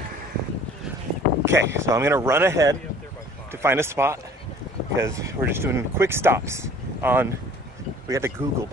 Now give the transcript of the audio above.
Okay, so I'm gonna run ahead to find a spot because we're just doing quick stops on, we got the Google.